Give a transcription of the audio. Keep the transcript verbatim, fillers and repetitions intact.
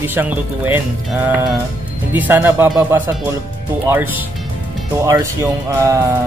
Siyang lutuin. Uh, hindi sana bababa sa two hours. two hours yung uh,